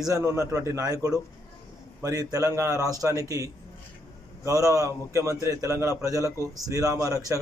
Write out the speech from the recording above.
Vision ఉన్నటువంటి నాయకుడు మరియు తెలంగాణ రాష్ట్రానికి గౌరవ ముఖ్యమంత్రి, తెలంగాణ ప్రజలకు శ్రీరామ రక్ష.